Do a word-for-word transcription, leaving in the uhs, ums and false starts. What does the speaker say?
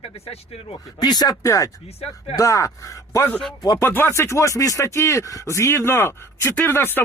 п'ятдесят чотири роки, так? п'ятдесят п'ять. п'ятдесят п'ять. Да. По, по, по двадцять восьмій статті, згідно чотирнадцятому.